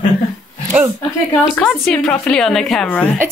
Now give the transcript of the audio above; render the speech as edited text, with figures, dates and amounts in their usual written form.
Oh, okay, guys. You can't see it properly on the camera.